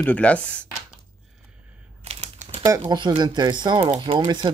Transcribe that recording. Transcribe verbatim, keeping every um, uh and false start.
De glace. Pas grand chose d'intéressant. Alors je remets ça.